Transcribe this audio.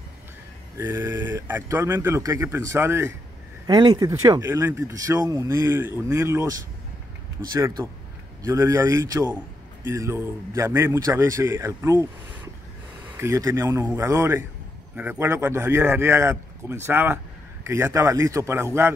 Actualmente lo que hay que pensar es en la institución. En la institución, unirlos, ¿no es cierto? Yo le había dicho y lo llamé muchas veces al club, que yo tenía unos jugadores. Me recuerdo cuando Javier Arriaga comenzaba, que ya estaba listo para jugar.